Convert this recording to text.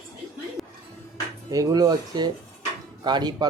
এগুলো হচ্ছে কারি পাতা।